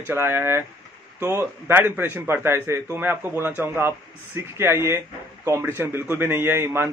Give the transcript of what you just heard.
चला आया है, तो बैड इंप्रेशन पड़ता है इसे। तो मैं आपको बोलना चाहूँगा आप सीख के आइए, कंपटीशन बिल्कुल भी नहीं है।